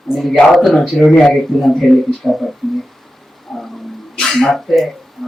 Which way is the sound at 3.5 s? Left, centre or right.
Centre.